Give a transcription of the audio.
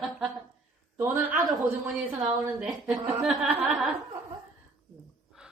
돈은 아들 호주머니에서 나오는데.